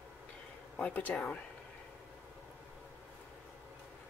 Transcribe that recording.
Wipe it down.